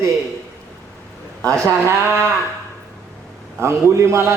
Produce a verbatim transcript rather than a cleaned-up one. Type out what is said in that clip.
अशा ह्या अंगुलीमाला.